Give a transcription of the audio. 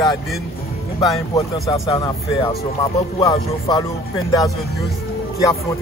Gade n pou bay enpòtans a sa n ap fè a. So m ap ankouraje w follow Pendazo News ki ap fè yon.